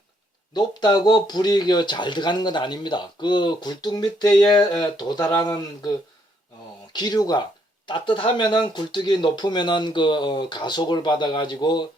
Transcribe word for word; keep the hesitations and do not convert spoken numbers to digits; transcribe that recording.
높다고 불이 그 잘 들어가는 건 아닙니다. 그 굴뚝 밑에에 도달하는 그 어, 기류가 따뜻하면은 굴뚝이 높으면은 그 어, 가속을 받아 가지고.